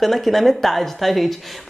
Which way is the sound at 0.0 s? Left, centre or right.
Centre.